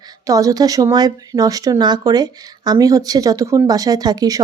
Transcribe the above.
তো অযথা সময় নষ্ট না করে আমি হচ্ছে যতক্ষণ বাসায় থাকি।